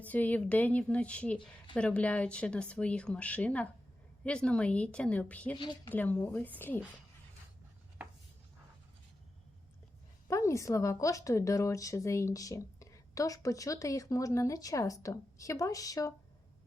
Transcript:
Працює і вдень, і вночі, виробляючи на своїх машинах різноманіття необхідних для мови слів. Певні слова коштують дорожче за інші, тож почути їх можна нечасто, хіба що.